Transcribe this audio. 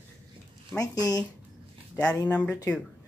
Mikey, daddy number 2.